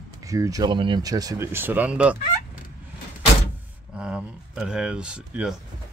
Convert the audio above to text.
Huge aluminium chassis that you sit under. It has your